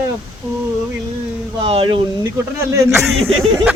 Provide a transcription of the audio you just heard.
പൂവിൽ വാഴും ഉണ്ണിക്കുട്ടനല്ലേ നീ?